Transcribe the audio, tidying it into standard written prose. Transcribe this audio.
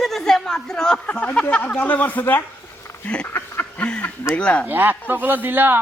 মাত্র। আর গালে মারছে দেখ। দেখলা? এতগুলো দিলাম।